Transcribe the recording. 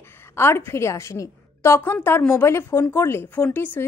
আর ফিরে আসেনি। তখন তার মোবাইলে ফোন করলে ফোনটি সুইচ।